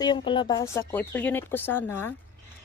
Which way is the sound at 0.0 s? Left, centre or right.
Centre.